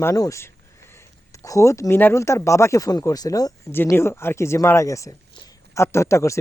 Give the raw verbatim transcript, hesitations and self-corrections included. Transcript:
মানুষ। খোদ মিনারুল তার বাবাকে ফোন করছিল যে নিহ আর কি, যে মারা গেছে, আত্মহত্যা করছে।